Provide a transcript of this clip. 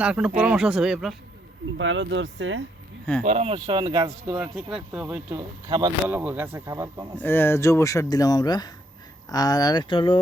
আর কোনো পরামর্শ আছে ভাই আপনার? ভালো ধরছে। হ্যাঁ। পরামর্শ গাছগুলো ঠিক রাখতে হবে, একটু খাবার দেওয়া লাগবে, গাছে খাবার কম আছে। জৈব সার দিলাম আমরা। আর আরেকটা হলো।